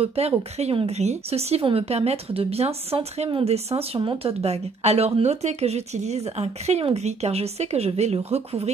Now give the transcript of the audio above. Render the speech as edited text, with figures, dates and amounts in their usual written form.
Repères au crayon gris. Ceux-ci vont me permettre de bien centrer mon dessin sur mon tote bag. Alors notez que j'utilise un crayon gris car je sais que je vais le recouvrir.